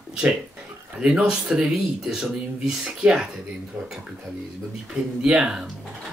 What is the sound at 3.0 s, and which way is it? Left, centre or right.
Speech, centre.